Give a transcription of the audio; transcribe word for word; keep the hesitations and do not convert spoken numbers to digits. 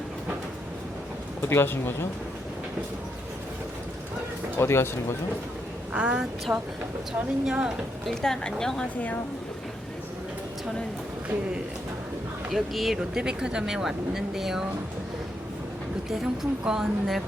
어디 가신 거죠? 어디 가시는 거죠? 아, 저, 저는요, 일단 안녕하세요. 저는 그, 여기 롯데백화점에 왔는데요. 롯데 상품권을.